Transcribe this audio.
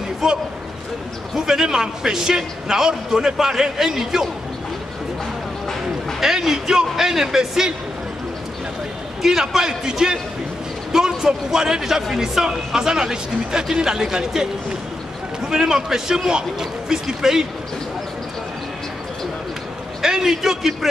Niveau, vous venez m'empêcher na ordre donné par un idiot. Un idiot, un imbécile qui n'a pas étudié, dont son pouvoir est déjà finissant, aza na légitimité ni na légalité. Vous venez m'empêcher, moi, fils du pays. Un idiot qui.